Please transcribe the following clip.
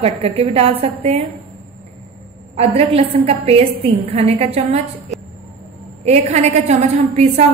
Cut करके भी डाल सकते हैं। अदरक लहसुन का पेस्ट 3 खाने का चम्मच, 1 खाने का चम्मच हम पीसा।